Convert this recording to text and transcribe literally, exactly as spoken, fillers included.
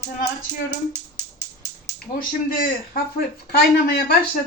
Altını açıyorum. Bu şimdi hafif kaynamaya başladı.